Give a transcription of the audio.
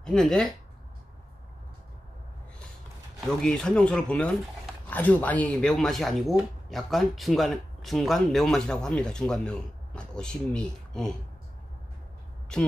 했는데 여기 설명서를 보면 아주 많이 매운맛이 아니고 약간 중간 매운맛이라고 합니다. 중간 매운맛. 신미.